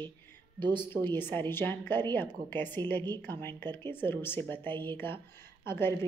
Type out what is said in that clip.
दोस्तों, ये सारी जानकारी आपको कैसी लगी कमेंट करके ज़रूर से बताइएगा। अगर।